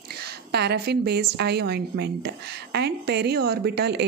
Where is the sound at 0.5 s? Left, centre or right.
Right.